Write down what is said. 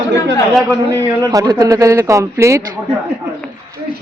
Photo তোলা তাহলে complete.